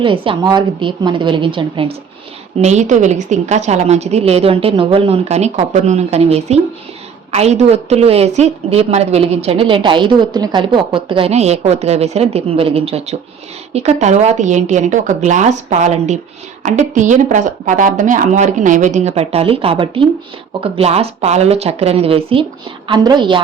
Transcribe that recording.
వేసి అమ్మవారికి దీపం అనేది వెలిగించండి ఫ్రెండ్స్. నెయ్యితో వెలిగిస్తే ఇంకా చాలా మంచిది. లేదు అంటే నువ్వుల నూనె కానీ కొబ్బరి నూనె కానీ వేసి 5 ఒత్తులు వేసి దీపం అనేది వెలిగించండి. లేదంటే 5 ఒత్తుల్ని కలిపి ఒక ఒత్తుగా అయినా ఏక ఒత్తుగా వేసినా దీపం వెలిగించవచ్చు. ఇక తరువాత ఏంటి అంటే ఒక గ్లాస్ పాలండి. అంటే తీయని పదార్థమే అమ్మవారికి నైవేద్యంగా పెట్టాలి కాబట్టి ఒక గ్లాస్ పాలలో చక్కెర అనేది వేసి అందులో